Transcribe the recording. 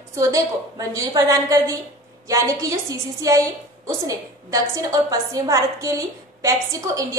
सौदे को मंजूरी प्रदान कर दी। यानी कि जो CCCI उसने दक्षिण और पश्चिमी भारत के लिए पेप्सिको इंडिया।